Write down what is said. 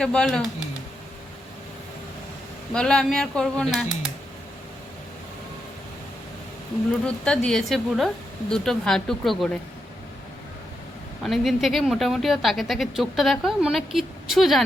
বলো বলো, আমি আর করব না। ব্লুটুথটা দিয়েছে পুরো দুটো টুকরো করে। অনেকদিন থেকে মোটামুটি ও তাকে তাকে চোখটা দেখো, মনে কিচ্ছু জানে।